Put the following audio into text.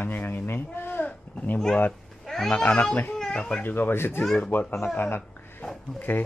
Yang ini buat anak-anak nih, dapat juga baju tidur buat anak-anak. Oke.